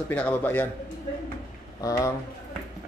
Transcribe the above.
Sa pinakababa yan. Ang